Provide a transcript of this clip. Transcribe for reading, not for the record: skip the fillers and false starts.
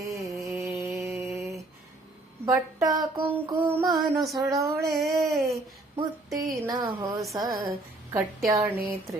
But ಕುಂಕುಮ ನೊಸಳೋಳೆ, ಮುತ್ತಿನ ಹೊಸ ಕಟ್ಯಾಣಿ.